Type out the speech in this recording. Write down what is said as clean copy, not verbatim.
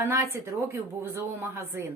12 років був зоомагазин.